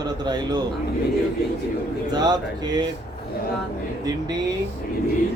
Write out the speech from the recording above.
करत राहिलो. जात खेत, दिंडी.